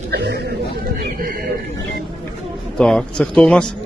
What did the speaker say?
Так, це хто у нас?